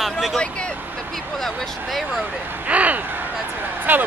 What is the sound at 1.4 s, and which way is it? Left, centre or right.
Speech, centre.